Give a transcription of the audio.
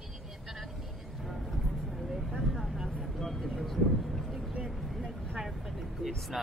It's not.